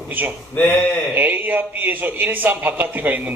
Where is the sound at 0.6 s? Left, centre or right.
Left.